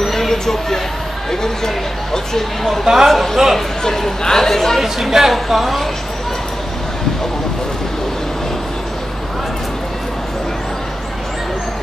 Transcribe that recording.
De çok ya. Ne vereceğim ya? Al şu elini al. Abi ona para veriyor.